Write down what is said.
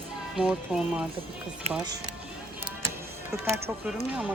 Mor tonlarda bir kız var. Kürkler çok görünmüyor ama.